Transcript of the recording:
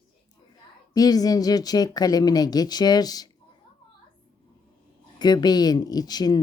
Bir zincir çek, kalemine geçir. Göbeğin içinden.